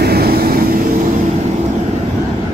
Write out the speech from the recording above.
(no speech)